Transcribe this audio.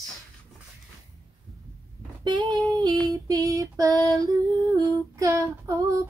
Baby beluga, oh.